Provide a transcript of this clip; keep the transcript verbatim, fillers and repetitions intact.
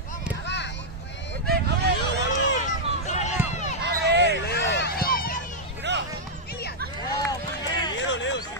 Sin miedo, Leo, sin